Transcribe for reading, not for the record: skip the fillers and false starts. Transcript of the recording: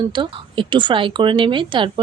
একটু ফ্রাই করে নেবে। তারপর।